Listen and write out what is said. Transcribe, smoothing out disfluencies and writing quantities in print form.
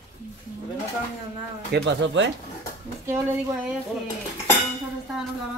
Porque no saben nada. ¿Qué pasó, pues? Es que yo le digo a ella que nosotros estábamos lavando.